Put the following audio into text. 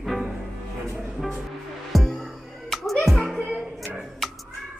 Regarde sa queue.